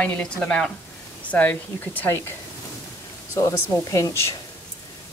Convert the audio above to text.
Tiny little amount. So you could take sort of a small pinch.